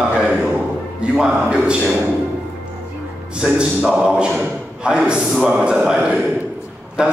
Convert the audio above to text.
大概有16,500申请到 voucher，还有4万个在排队。但